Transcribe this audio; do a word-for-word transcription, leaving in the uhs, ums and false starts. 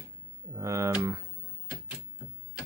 Um,